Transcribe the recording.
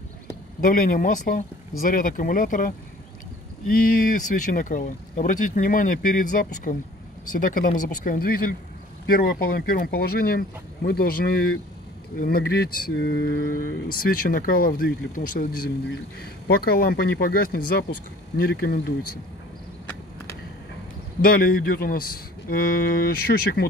Давление масла, заряд аккумулятора и свечи накала. Обратите внимание, перед запуском, всегда когда мы запускаем двигатель, первым положением мы должны нагреть свечи накала в двигателе, потому что это дизельный двигатель. Пока лампа не погаснет, запуск не рекомендуется. Далее идет у нас счетчик.